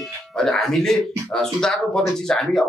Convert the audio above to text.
होइन, हामीले सुधार्नु पर्ने चिज हामी।